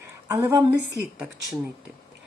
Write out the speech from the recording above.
Але вам не слід так чинити.